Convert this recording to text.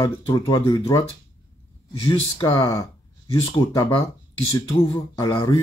Trottoir de droite jusqu'au tabac qui se trouve à la rue.